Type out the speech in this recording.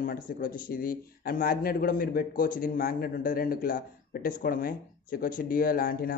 అనమాట. సో ఇక్కడ వచ్చేసి ఇది అండ్ మ్యాగ్నెట్ కూడా మీరు పెట్టుకోవచ్చు. దీనికి మ్యాగ్నెట్ ఉంటుంది, రెండు ఇట్లా పెట్టేసుకోవడమే. సో ఇక్కడ వచ్చి డ్యూయల్ యాంటీనా.